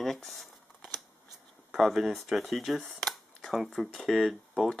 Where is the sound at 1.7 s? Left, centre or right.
Centre.